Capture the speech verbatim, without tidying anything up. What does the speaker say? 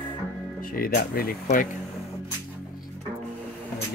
Show you that really quick.